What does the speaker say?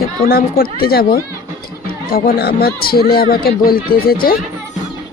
প্রণাম করতে যাব, তখন আমার ছেলে আমাকে বলতে এসেছে।